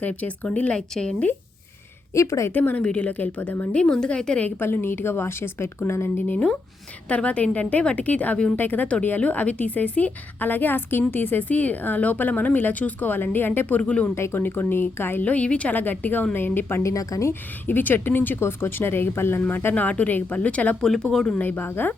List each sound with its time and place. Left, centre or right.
0.0 s a woman's voice: left
0.8 s a woman's voice: centre
2.1 s a woman's voice: left
2.5 s a woman's voice: left
3.8 s a woman's voice: centre
4.6 s speech: left
6.2 s a woman's voice: left
14.2 s speech: left
15.2 s a woman's voice: left
15.7 s speech: left
16.8 s a woman's voice: left
17.7 s speech: left
20.8 s a woman's voice: centre
21.4 s speech: left